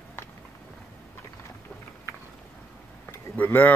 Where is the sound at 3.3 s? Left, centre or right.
Left.